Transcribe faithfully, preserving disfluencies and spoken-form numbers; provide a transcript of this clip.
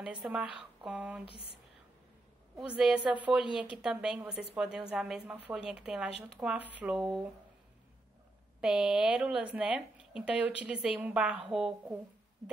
Vanessa Marcondes. Usei essa folhinha aqui também, vocês podem usar a mesma folhinha que tem lá junto com a flor. Pérolas, né? Então, eu utilizei um barroco.